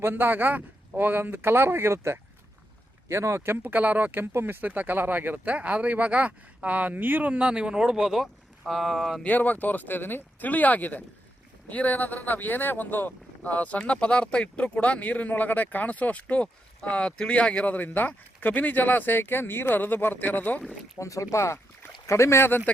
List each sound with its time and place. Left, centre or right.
0.0 s a man's voice: right
4.6 s speech: right; by 9.2 s centre
9.2 s speech: left
21.0 s speech: left